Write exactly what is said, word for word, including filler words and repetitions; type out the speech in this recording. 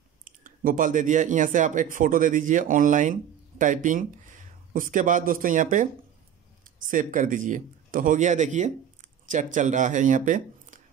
गोपाल दे दिया। यहाँ से आप एक फ़ोटो दे दीजिए ऑनलाइन टाइपिंग। उसके बाद दोस्तों यहाँ पे सेव कर दीजिए। तो हो गया, देखिए चैट चल रहा है यहाँ पे।